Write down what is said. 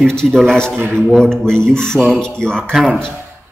$50 in reward when you fund your account.